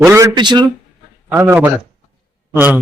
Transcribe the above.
వాళ్ళు పెట్టించారు? ఆంధ్ర.